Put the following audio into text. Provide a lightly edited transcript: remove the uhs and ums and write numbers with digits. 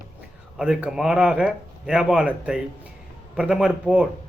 அதற்கு மாறாக நேபாளத்தை பிரதமர் போல்.